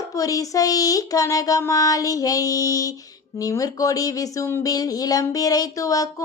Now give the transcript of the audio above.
புரிசை கனக மாளிகை நிமிர்கொடி விசும்பில் இளம்பிறை துவக்கும்.